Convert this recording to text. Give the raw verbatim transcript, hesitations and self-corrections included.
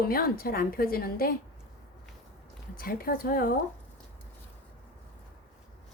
보면 잘 안 펴지는데 잘 펴져요.